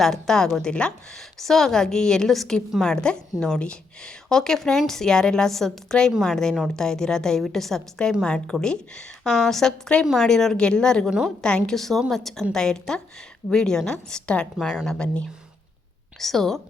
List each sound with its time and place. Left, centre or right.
0.0 s a woman's voice: centre
2.8 s a woman's voice: centre
16.2 s a woman's voice: centre